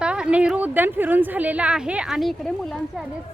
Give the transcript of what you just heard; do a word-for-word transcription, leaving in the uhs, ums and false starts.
आता नेहरू उद्यान फिरून झालेलं आहे आणि इकडे मुलांचे आले.